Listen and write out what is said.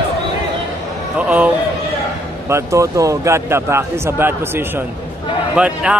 Uh-oh. But Toto got the back. This is a bad position. But